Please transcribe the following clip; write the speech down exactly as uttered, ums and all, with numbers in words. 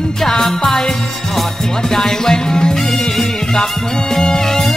จากไปทอดหัวใจไว้ให้ กับเธอ